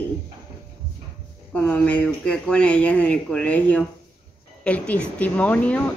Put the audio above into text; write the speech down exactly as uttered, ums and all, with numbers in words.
Como me eduqué con ellas en el colegio. El testimonio.